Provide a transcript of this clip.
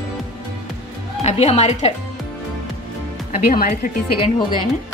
अभी हमारे 30 सेकेंड हो गए हैं।